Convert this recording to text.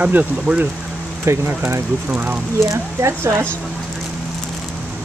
We're just taking our time, goofing around. Yeah, that's us.